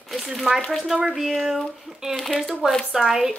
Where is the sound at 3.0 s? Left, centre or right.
Centre.